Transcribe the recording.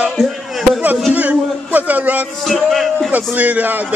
Yeah, but you know what? What's up, Russ? Russ Lee in the house.